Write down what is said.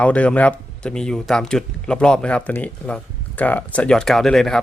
วเดิมนะครับ จะมีอยู่ตามจุดรอบๆนะครับ ตัวนี้เราก็หยอดกาวได้เลยนะครับ